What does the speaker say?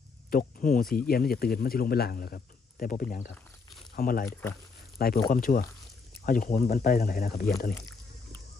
จกฮูสิเอียนมันจะตื่น มันสิลงไปล่างแล้วครับ แต่บ่เป็นหยังครับ เฮามาไล่ดีกว่า ไล่เพื่อความชัวร์ เฮาจะฮู้มันไปทางไหนนะครับ เอียนตัวนี้